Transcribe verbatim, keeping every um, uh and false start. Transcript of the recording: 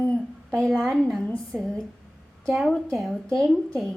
ไปร้านหนังสือแจ๊วแจ๋วเจ๊งเจ๋ง